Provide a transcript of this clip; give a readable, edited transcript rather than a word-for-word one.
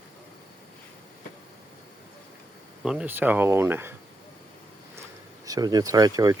Ну, не все головне. Сьогодні 3